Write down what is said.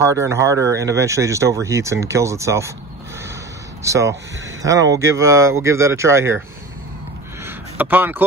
Harder and harder, and eventually it just overheats and kills itself. So I don't know, we'll give that a try here. Upon